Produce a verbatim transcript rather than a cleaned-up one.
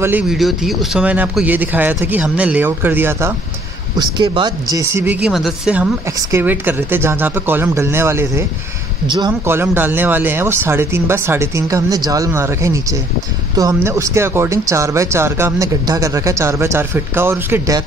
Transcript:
वाली वीडियो थी उसमें मैंने आपको ये दिखाया था कि हमने लेआउट कर दिया था। उसके बाद जेसीबी की मदद से हम एक्सकेवेट कर रहे थे जहाँ जहाँ पे कॉलम डलने वाले थे। जो हम कॉलम डालने वाले हैं वो साढ़े तीन बाय साढ़े तीन का हमने जाल बना रखा है नीचे, तो हमने उसके अकॉर्डिंग चार बाय चार का हमने गड्ढा कर रखा है, चार बाय चार फीट का, और उसके डेप्थ।